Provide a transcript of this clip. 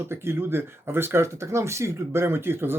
Такі люди, а ви скажете, так нам всіх тут беремо ті, хто за.